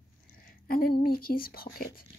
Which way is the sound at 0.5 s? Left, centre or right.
Left.